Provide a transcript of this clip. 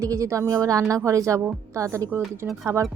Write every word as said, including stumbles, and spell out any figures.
এদিকে যেহেতু আমি আবার রান্নাঘরে যাব, তাড়াতাড়ি করে ওদের জন্য খাবার।